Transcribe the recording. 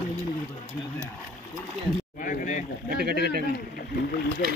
கட்டு கட்டு கட்டு.